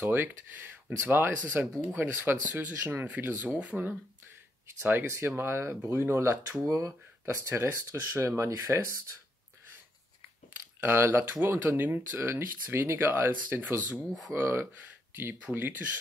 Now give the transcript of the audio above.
Und zwar ist es ein Buch eines französischen Philosophen, ich zeige es hier mal, Bruno Latour, Das terrestrische Manifest. Latour unternimmt nichts weniger als den Versuch, die politische